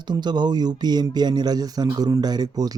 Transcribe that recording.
तुमचा भाऊ UP, MP आणि राजस्थान करून डायरेक्ट पोहोचला.